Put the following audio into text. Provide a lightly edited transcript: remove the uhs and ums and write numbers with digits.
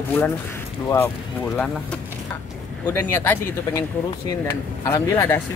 Bulan, 2 bulan lah. Udah niat aja gitu pengen kurusin dan alhamdulillah ada hasil.